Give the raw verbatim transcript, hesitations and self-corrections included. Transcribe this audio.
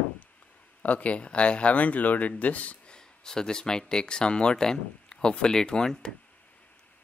Okay, I haven't loaded this, so this might take some more time. Hopefully it won't.